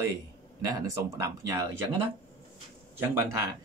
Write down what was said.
ទេណា។ អានេះសូមផ្ដាំផ្ញើអញ្ចឹងណា។ អញ្ចឹងបានថា។